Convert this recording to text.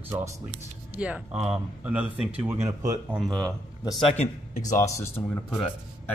Exhaust leaks. Yeah. Another thing too, we're gonna put on the second exhaust system, we're gonna put a